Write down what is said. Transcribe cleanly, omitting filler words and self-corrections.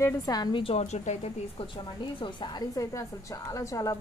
Shanvi georgette అయితే తీసుకొచ్చామండి. So saris అయితే అసలు చాలా చాలా.